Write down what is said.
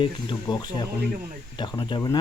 কিন্তু বক্সে এখন দেখানো যাবে না।